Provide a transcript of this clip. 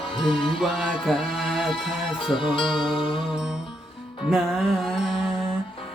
처음과 같아서 나.